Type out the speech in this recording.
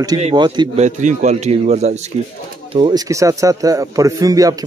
Quality भी बहुत ही बेहतरीन क्वालिटी है व्यूअर्स आप इसकी। तो इसके साथ साथ परफ्यूम भी आपके।